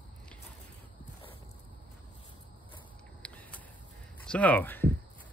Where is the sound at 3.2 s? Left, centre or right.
Centre.